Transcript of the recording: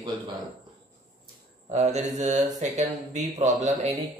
Equal to 1. There is a second B problem, n.